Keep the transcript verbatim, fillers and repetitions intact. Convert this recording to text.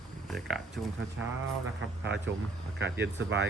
บรรยากาศช่วงเช้าๆนะครับ พาชมอากาศเย็นสบาย